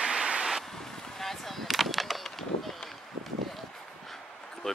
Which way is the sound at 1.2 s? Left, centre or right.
Centre.